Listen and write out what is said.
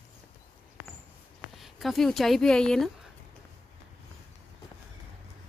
काफ़ी ऊंचाई पे है ये ना।